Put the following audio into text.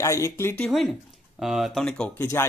આ એક લીટી હોય ને, તમને કહું કે જે આ.